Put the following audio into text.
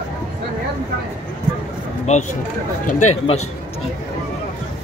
बस चलते बस।